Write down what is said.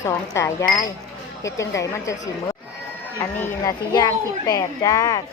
สองตายายเฮ็ดจังใดมันจังสิหมด อันนี้นาทีย่างที่8จ้า